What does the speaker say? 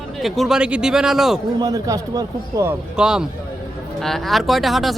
কুরবানি কি দিবে না লোক? কুরবানির কাস্টমার খুব কম। কম। আর কয়টা হাট আছে?